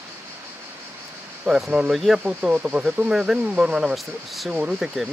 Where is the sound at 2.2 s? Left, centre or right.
Centre.